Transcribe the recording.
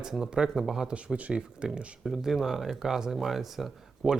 На проект набагато швидше і ефективніше. Людина, яка займається quality